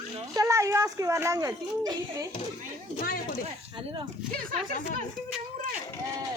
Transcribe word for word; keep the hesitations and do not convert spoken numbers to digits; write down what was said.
Tell her you ask your language.